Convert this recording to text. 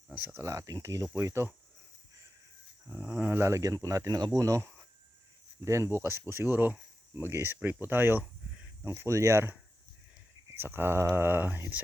Nasa kalahating kilo po ito. Lalagyan po natin ng abono. Then bukas po siguro mag-spray po tayo ng foliar at saka.